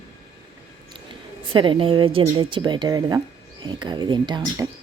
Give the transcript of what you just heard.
సరే, నైవేద్యాలు తెచ్చి బయట పెడదాం, ఇంకా అవి తింటూ ఉంటాయి.